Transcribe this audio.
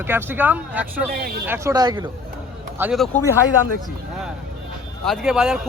Capsicum 100 টাকা kilo. আজকে তো খুবই হাই দাম দেখছি। আজকে বাজার।